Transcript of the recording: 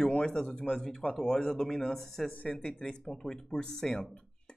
Nas últimas 24 horas, a dominância 63,8%.